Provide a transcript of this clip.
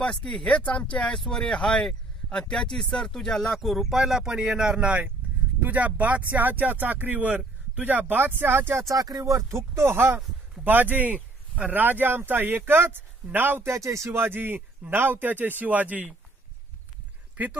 की हेच आमचे ऐश्वर्य हाय आणि त्याची सर तुझ्या लाखो रुपयाला पण येणार नाही. तुझ्या बादशहाच्या चाकरीवर, तुझ्या बादशहाच्या चाकरीवर थुकतो हा बाजी, आणि राजा आमचा एकच, नाव त्याचे शिवाजी, नाव त्याचे शिवाजी. फितूर.